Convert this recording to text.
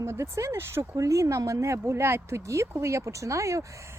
Медицини, що коліна мене болять тоді, коли я починаю.